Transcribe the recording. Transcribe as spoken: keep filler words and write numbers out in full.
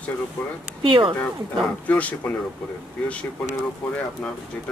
এর উপরে। Pure, pure শিফনের উপরে, পিওর শিফনের উপরে আপনার যেটা।